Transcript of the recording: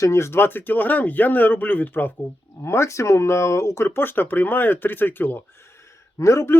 Ніж 20 кг я не роблю відправку. Максимум на Укрпошта приймає 30 кг. Не роблю.